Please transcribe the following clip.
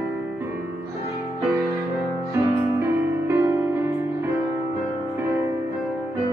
(no speech)